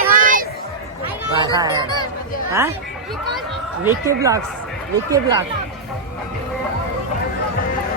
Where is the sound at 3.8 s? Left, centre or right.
Centre.